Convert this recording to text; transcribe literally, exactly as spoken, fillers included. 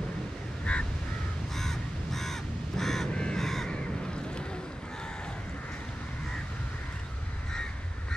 (no speech)